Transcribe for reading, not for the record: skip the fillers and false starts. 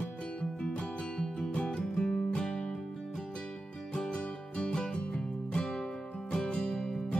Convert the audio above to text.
(no speech)